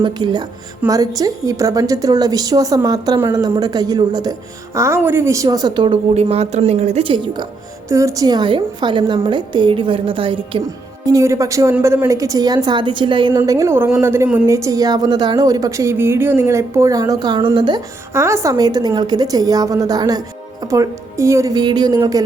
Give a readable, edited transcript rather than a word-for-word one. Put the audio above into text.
നമുക്കില്ല. മറിച്ച് ഈ പ്രപഞ്ചത്തിലുള്ള വിശ്വാസം മാത്രമാണ് നമ്മുടെ കയ്യിലുള്ളത്. ആ ഒരു വിശ്വാസത്തോടു കൂടി മാത്രം നിങ്ങളിത് ചെയ്യുക. തീർച്ചയായും ഫലം നമ്മളെ തേടി വരുന്നതായിരിക്കും. ഇനി ഒരു പക്ഷേ 9 മണിക്ക് ചെയ്യാൻ സാധിച്ചില്ല എന്നുണ്ടെങ്കിൽ ഉറങ്ങുന്നതിന് മുന്നേ ചെയ്യാവുന്നതാണ്. ഒരു പക്ഷേ ഈ വീഡിയോ നിങ്ങൾ എപ്പോഴാണോ കാണുന്നത് ആ സമയത്ത് നിങ്ങൾക്കിത് ചെയ്യാവുന്നതാണ്. അപ്പോൾ ഈ ഒരു വീഡിയോ നിങ്ങൾക്ക്